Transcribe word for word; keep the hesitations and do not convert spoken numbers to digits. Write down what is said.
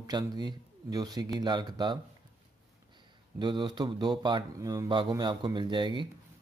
चंद की जोशी की लाल किताब, जो दोस्तों दो पार्ट भागों में आपको मिल जाएगी।